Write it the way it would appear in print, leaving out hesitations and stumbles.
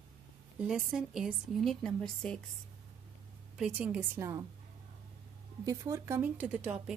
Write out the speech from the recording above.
Lesson is unit number 6, Preaching Islam. Before coming to the topic,